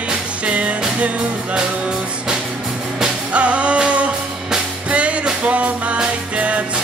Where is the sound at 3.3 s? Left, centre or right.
Right.